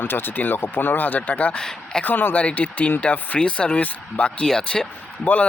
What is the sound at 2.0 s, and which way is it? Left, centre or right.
Speech, left.